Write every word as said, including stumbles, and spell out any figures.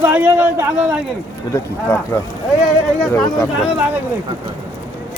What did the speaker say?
এটা কি কাঁকড়া? এটা কাঁকড়া।